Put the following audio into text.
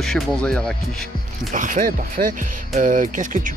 Chez Bonsaï Araki. Parfait, parfait. Qu'est-ce que tu